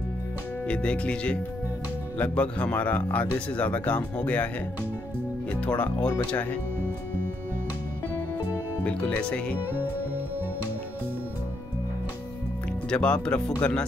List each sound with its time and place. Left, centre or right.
0.7 s speech: centre
5.5 s speech: left
8.8 s speech: centre
12.9 s speech: centre